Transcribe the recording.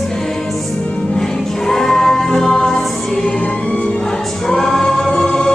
Face and cannot see a trouble.